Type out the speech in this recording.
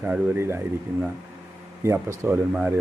താഴ്വരയിലായിരിക്കുന്ന ഈ അപ്പസ്തോലന്മാരെ.